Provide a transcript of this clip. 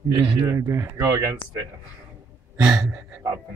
If you go against it, bad things.